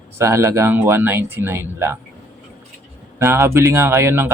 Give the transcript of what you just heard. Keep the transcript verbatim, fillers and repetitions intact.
Sa halagang one ninety-nine lang. Nakakabili nga kayo ng